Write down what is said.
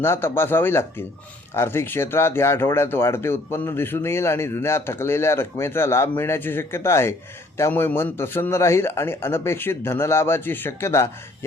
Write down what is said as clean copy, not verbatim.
तपासावी लागतील. आर्थिक क्षेत्रात या आठवड्यात वाढते उत्पन्न दिसून येईल आणि जुन्या थकलेल्या रकमेचा लाभ मिळण्याची शक्यता आहे. त्यामुळे मन प्रसन्न राहील आणि अनपेक्षित धनलाभाची शक्यता.